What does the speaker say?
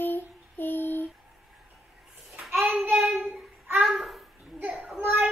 And then my